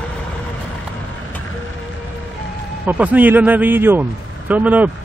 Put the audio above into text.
Hoppas ni gillar den här videon. Tummen upp.